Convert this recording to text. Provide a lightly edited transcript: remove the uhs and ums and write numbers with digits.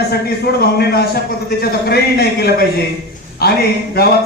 साठी सोड भावनेनं अशा पद्धतीच्या तक्रारी नाही केल्या पाहिजे आणि गावात.